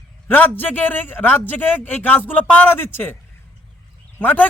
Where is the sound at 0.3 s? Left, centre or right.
Left.